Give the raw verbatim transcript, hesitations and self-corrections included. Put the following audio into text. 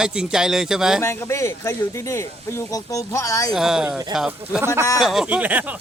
ให้จริงใจเลยใช่ไหม แมงกะบี้เคยอยู่ที่นี่ไปอยู่กกตูมเพราะอะไร เออครับ ธรรมดา อีกแล้ว